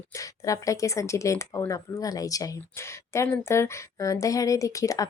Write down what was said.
तर आपल्या केसांची लेंथ पाहून आपण घालायची आहे. त्यानंतर दह्याने देखील.